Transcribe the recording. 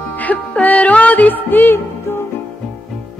Pero distinto.